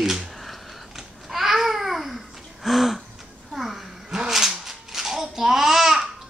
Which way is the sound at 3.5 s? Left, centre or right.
Centre.